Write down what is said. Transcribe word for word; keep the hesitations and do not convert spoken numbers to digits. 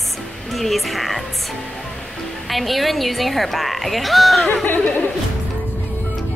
Dee Dee's hat. I'm even using her bag.